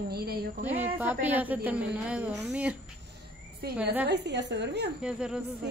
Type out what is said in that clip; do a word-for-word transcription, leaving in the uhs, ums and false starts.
Mire, yo con Y mi papi ya se terminó de dormir. Sí, ya se, sí, ya se durmió. Ya cerró sus